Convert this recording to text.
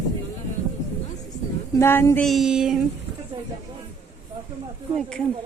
Ben de iyiyim. Bakın.